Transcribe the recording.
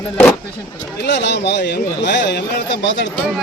ಇಲ್ಲ, ನಾ MLA ಮಾತಾಡ್ತಾ.